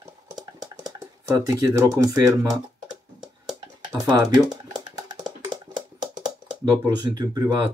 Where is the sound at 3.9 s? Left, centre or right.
Centre.